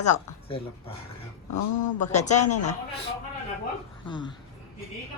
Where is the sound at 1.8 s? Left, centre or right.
Centre.